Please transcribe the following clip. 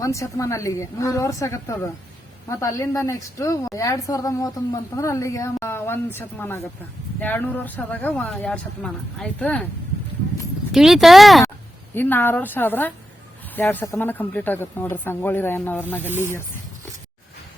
ಒಂದ್ ಶತಮಾನ ಅಲ್ಲಿಗೆ 100 ವರ್ಷ ಆಗತ್ತದ. ಮತ್ತ ಅಲ್ಲಿಂದ ನೆಕ್ಸ್ಟ್ 2031 ಬಂತಂದ್ರ ಅಲ್ಲಿಗೆ ಒಂದ್ ಶತಮಾನ ಆಗತ್ತ. 200 ವರ್ಷ ಆದಾಗ 2 ಶತಮಾನ ಆಯ್ತ. ತಿಳಿತ. ಇನ್ 6 ವರ್ಷ ಆದ್ರ 2 ಶತಮಾನ ಕಂಪ್ಲೀಟ್ ಆಗತ್ ನೋಡ್ರಿ ಸಂಗೊಳ್ಳಿ ರಾಯಣ್ಣ ಅವ್ರನ್ನ ಗಲ್ಲಿಗೇರ್ಸಿ.